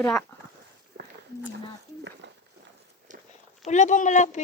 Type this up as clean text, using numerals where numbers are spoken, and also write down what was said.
Wala bang malapit?